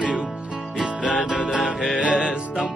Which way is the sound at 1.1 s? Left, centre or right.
Centre.